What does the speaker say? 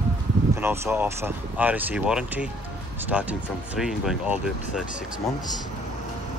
Can also offer RSE warranty starting from 3 and going all the way up to 36 months.